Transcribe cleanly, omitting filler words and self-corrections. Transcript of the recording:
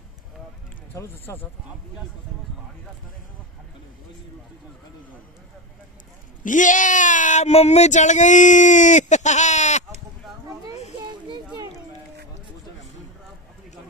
चलो साथ साथ। ये मम्मी चढ़ गई।